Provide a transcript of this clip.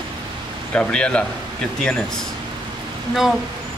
Gabriela, ¿qué tienes? No.